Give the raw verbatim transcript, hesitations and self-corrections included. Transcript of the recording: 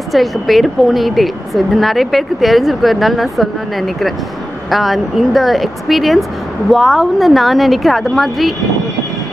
ஸ்டைலுக்கு பேர் Fani tail. So இது நிறைய பேருக்கு தெரிஞ்சிருக்கும், இருந்தாலும் நான் சொல்லணும்னு நினைக்கிறேன். இந்த எக்ஸ்பீரியன்ஸ் வாவ்னு நான் நினைக்கிறேன். அது மாதிரி.